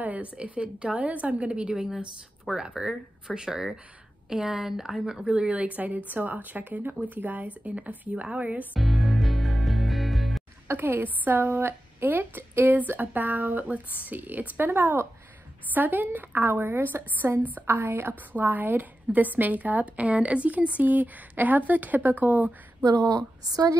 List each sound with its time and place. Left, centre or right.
0.0 s a woman's voice: right
5.3 s a woman's voice: right
8.7 s music: centre
10.8 s a woman's voice: right